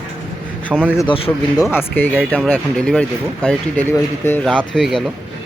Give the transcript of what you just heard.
সম্মানিত দর্শকবৃন্দ, আজকে এই গাড়িটা আমরা এখন ডেলিভারি দেবো। গাড়িটি ডেলিভারি দিতে রাত হয়ে গেল।